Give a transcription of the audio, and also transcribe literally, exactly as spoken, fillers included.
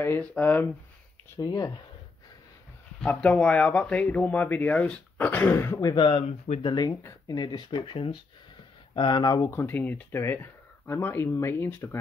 Is um so yeah. I've don't worry, I've updated all my videos with um with the link in the descriptions, and I will continue to do it. I might even make Instagram.